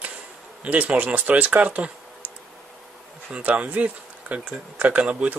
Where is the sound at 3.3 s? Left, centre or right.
Right.